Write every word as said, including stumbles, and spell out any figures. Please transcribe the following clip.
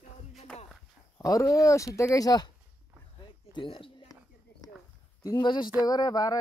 अरू सुतेकै छ। तिन बजे सुतेको रे, बाह्र।